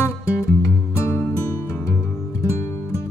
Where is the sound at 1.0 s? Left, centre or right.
Left.